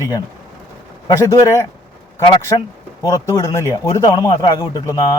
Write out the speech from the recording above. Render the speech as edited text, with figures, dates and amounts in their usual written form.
പക്ഷെ ഇതുവരെ കളക്ഷൻ പുറത്ത് വിടുന്നില്ല. ഒരു തവണ മാത്രമേ ആകെ വിട്ടിട്ടുള്ളൂ.